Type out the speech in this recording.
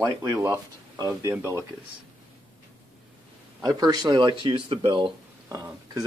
Slightly left of the umbilicus. I personally like to use the bell because